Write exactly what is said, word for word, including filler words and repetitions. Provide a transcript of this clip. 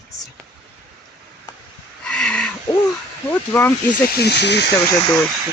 О, от вам і закінчився вже дощик.